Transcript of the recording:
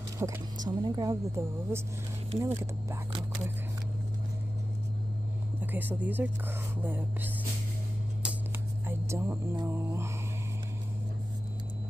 Okay, so I'm gonna grab those. Let me look at the back real quick. Okay, so these are clips. I don't know.